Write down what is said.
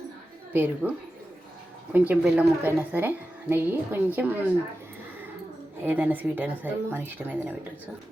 పెరుగు, కొంచెం బెల్లం ముక్క అయినా సరే, నెయ్యి, కొంచెం ఏదైనా స్వీట్ అయినా సరే మన ఇష్టం ఏదైనా పెట్టవచ్చు.